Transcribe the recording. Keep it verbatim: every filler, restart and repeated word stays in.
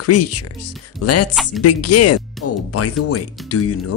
creatures. Let's begin! Oh, by the way, do you know